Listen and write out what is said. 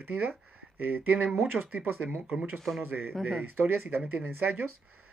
Tiene muchos tipos con muchos tonos de historias y también tiene ensayos.